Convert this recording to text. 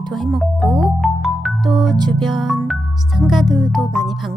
해먹고 또 주변 상가들도 많이.